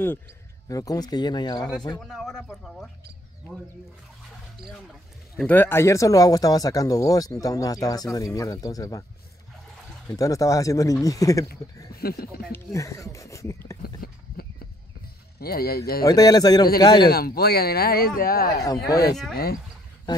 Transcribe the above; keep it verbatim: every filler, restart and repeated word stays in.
Pero ¿cómo es que llena allá abajo, pues? Una hora, por favor. Sí, hombre. Entonces, ayer solo agua estaba sacando vos, no, no estabas haciendo ni mierda, entonces va. Entonces no estabas haciendo ni mierda. Come mierda. Ya, ya, ya. Ahorita ya le salieron ya callos. Ampolla, mira, este, ah. Ampollas. Eh.